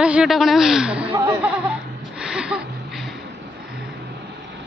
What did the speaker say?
ଶೂಟ್ କଣ।